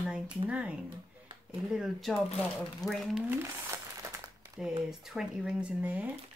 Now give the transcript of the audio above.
99. A little job lot of rings. There's 20 rings in there.